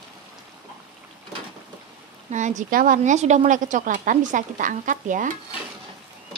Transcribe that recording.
Nah, jika warnanya sudah mulai kecoklatan bisa kita angkat ya.